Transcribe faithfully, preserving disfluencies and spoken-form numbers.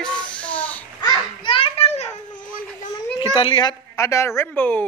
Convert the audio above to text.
Kita lihat ada rainbow.